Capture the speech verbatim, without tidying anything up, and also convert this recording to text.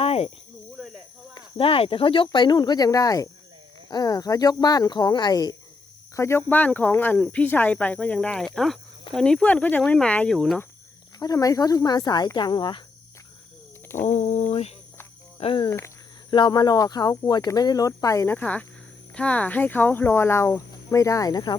รู้เลยแหละเพราะว่า ได้แต่เขายกไปนู่นก็ยังได้ เออเขายกบ้านของไอเขายกบ้านของอันพี่ชัยไปก็ยังได้ เอ้าตอนนี้เพื่อนก็ยังไม่มาอยู่เนาะเขาทำไมเขาถึงมาสายจังวะ โอ้ย เออ เรามารอเขากลัวจะไม่ได้รถไปนะคะ ถ้าให้เขารอเราไม่ได้นะคะ